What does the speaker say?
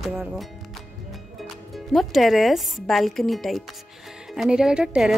পারবো, not terrace, balcony types. And এটার একটা টেরেস।